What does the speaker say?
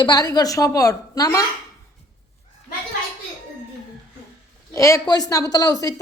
বাড়িঘর সবর না মা, এ কইস না বুতলা।